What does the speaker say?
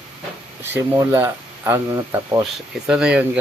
Simula hanggang tapos. Ito na yun.